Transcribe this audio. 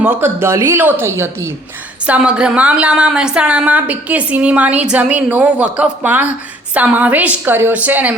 દલીલો થઈ હતી. સમગ્ર મામલામાં મહેસાણામાં પીકે સિનેમાની જમીનનો વકફમાં સમાવેશ કર્યો છે અને.